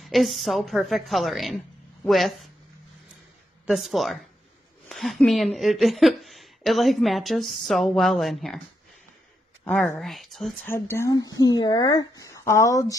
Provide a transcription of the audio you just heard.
Is so perfect coloring with this floor. I mean, it like matches so well in here. All right, let's head down here. All